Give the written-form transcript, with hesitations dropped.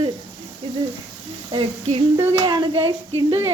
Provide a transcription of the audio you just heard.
ഇത് കിണ്ടുകയാണ് ഗൈസ്, കിണ്ടുക.